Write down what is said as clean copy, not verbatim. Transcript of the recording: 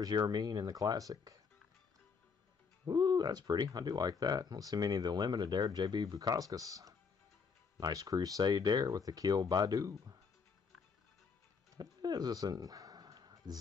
Yermin in the Classic. Ooh, that's pretty. I do like that. Don't see many of the limited there. JB Bukauskas. Nice Crusade there with the Kill Badu. This isn't.